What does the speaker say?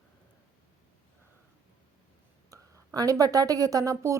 आणि बटाटे घेताना पूर्ण.